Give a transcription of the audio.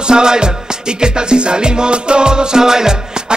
A bailar? ¿Y qué tal si salimos todos a bailar?